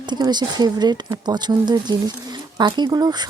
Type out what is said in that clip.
থেকে বেশি ফেভারেট আর পছন্দের জিনিস। বাকিগুলো।